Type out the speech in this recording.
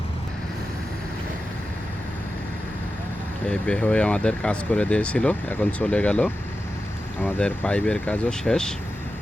এই বেহই আমাদের কাজ করে দিয়েছিল, এখন চলে গেল। আমাদের পাইপের কাজও শেষ।